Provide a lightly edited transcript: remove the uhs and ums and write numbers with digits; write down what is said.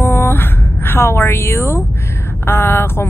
How are you?